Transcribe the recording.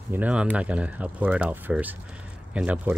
You know, I'm not gonna, I'll pour it out first and then pour.